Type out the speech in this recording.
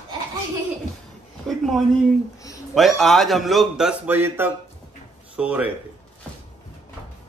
Good morning. भाई आज हम लोग 10 बजे तक सो रहे थे।